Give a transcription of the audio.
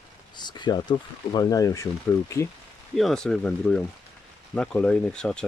Z kwiatów uwalniają się pyłki i one sobie wędrują na kolejny krzaczek.